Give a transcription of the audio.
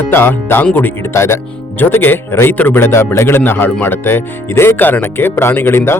ದಾಂಗುಡಿ ಇಡ್ತಾ ಇದೆ. ಜೊತೆಗೆ ರೈತರು ಬೆಳೆದ ಬೆಳೆಗಳನ್ನ ಹಾಳು ಮಾಡುತ್ತೆ. ಇದೇ ಕಾರಣಕ್ಕೆ ಪ್ರಾಣಿಗಳಿಂದ.